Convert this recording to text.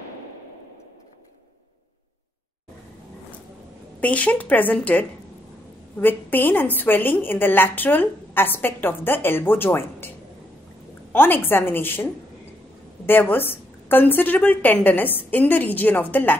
Patient presented with pain and swelling in the lateral aspect of the elbow joint. On examination, there was considerable tenderness in the region of the lateral.